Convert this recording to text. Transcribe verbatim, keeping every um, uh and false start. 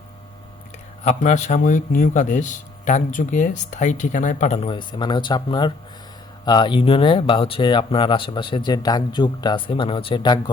আপনার সাময়িক নিয়োগ আদেশ ডাকযোগে স্থায়ী ঠিকানায় পাঠানো হয়েছে। মানে হচ্ছে আপনার ইউনিয়নে বা হচ্ছে আপনার আশেপাশে যে ডাকযোগটা আছে, মানে হচ্ছে ডাকঘর।